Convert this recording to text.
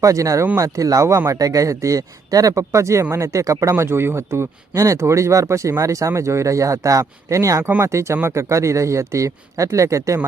પપ્પાજીના રૂમમાંથી લાવવા માટે ગઈ હતી, ત્યારે પપ્પાજીએ મને તે કપડામાં જોયું હતું અને થોડી જ વાર પછી મારી સામે જોઈ રહ્યા હતા. તેની આંખોમાંથી ચમક કરી રહી હતી, એટલે કે તે.